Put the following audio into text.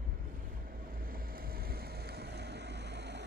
(no speech)